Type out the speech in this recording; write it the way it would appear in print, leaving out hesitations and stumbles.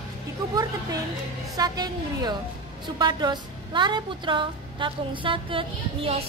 Dikubur tebih saking griya supados lare putra kakung saged miyos.